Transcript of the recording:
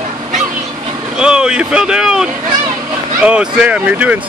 Oh, you fell down. Oh, Sam, you're doing